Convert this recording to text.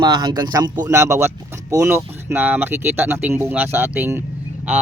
Hanggang 10 na bawat puno na makikita nating bunga sa ating